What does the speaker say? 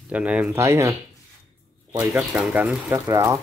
Cho anh em thấy ha. Quay rất cận cảnh, rất rõ.